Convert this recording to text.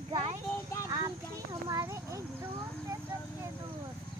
Guys, आप ही हमारे एक दोस्त है, सबके दोस्त।